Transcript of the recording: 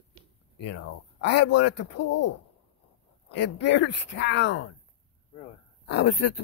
You know, I had one at the pool in Beardstown. Really? I was at the